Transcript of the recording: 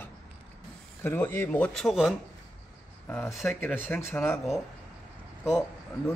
그리고 이 모촉은 새끼를 생산하고 또 눈.